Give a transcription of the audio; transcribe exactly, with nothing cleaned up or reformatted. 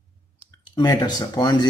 meters point.